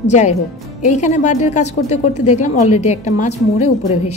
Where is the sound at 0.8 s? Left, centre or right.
Centre.